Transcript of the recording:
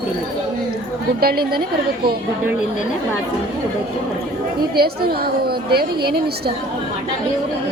ಗುಡ್ಡಳ್ಳಿಂದನೇ ಬರಬೇಕು. ಗುಡ್ಡಳ್ಳಿಂದನೇ ಬಾಸಿಂಗ ಉಡಕ್ಕೆ ಬರಬೇಕು. ಈ ದೇವಸ್ಥಾನ ದೇವ್ರಿಗೆ ಏನೇನು ಇಷ್ಟ? ದೇವರಿಗೆ.